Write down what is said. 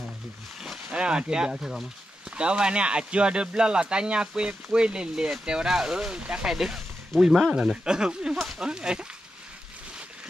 တဝဲန့ၣ် အကၠီဒုးဘျီလီၤတၢ်ညၣ်ကွ့ကွ့လ့ၤလ့ၤ တဲဝဲဒၣ် တၢ်ခဲဒုး ဝံၤမးလီၤန့ၣ်.